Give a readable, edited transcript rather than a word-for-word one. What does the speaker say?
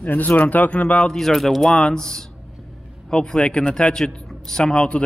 And this is what I'm talking about. These are the wands. Hopefully I can attach it somehow to the